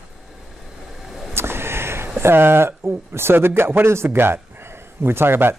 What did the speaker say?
So the gut, what is the gut? We talk about